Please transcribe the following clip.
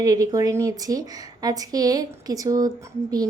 Ready করে নিয়েছি। আজকে কিছু।